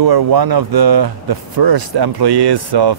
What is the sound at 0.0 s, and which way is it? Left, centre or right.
Speech, right.